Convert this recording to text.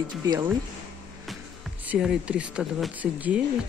Белый, серый 329.